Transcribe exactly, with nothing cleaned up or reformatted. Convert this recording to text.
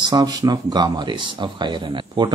Absorption of gamma rays of higher energy. Photon.